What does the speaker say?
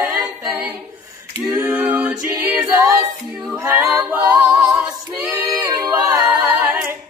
Thank you, Jesus, you have washed me white.